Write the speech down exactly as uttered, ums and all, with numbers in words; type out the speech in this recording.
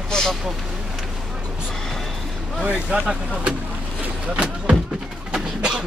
Băi, gata cu tot. Gata cu tot.